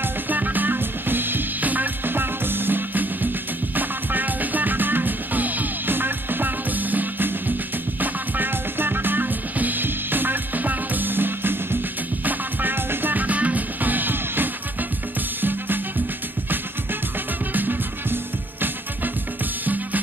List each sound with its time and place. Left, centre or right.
0.0 s music: right
17.5 s music: right